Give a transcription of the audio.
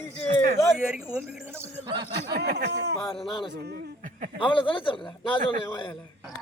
இது வரைக்கும் ஓம்பிக்கிட்டு தானே. பாரு, நானே சொன்னேன், அவளை தானே சொல்கிறேன். நான் சொன்னேன் வாயால.